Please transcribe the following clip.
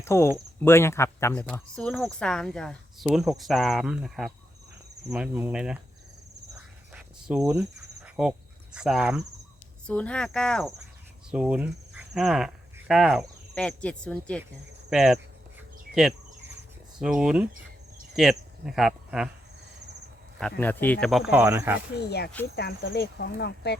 โทรเบอร์ยังครับจำได้ปะ 063จ้ะ 063นะครับมันมึงไหนนะ063 059 059 8707จ้ะ 8707นะครับอ่ะครับเนื้อที่จะบอพอนะครับ ที่อยากติดตามตัวเลขของน้องแป๊ก